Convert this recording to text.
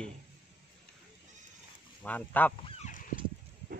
Mantap.